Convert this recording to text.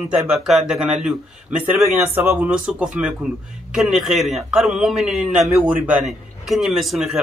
Nta bakka dagana liw. Mais sere be ga ɲa sababu no su kofume kundu. Ken ni xeeri ɲa. Xari mumini ni na me wori bane. Ken ɲi me suni xeeri.